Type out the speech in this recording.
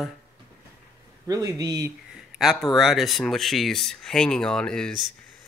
Really, the apparatus in which she's hanging on is